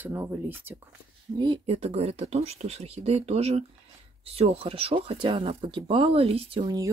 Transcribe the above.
Новый листик. И это говорит о том, что с орхидеей тоже все хорошо, хотя она погибала, листья у нее.